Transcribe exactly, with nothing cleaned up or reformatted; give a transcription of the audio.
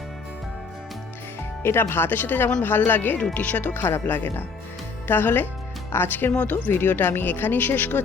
এটা ভাতের সাথে যেমন ভাল লাগে, রুটির সাথেও খারাপ লাগে না। তাহলে আজকের মতো ভিডিওটা আমি এখানেই শেষ করছি।